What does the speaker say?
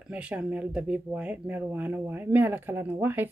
Meeshaan meel dabiib waaye, meel waano waaye, meelo kalena waa.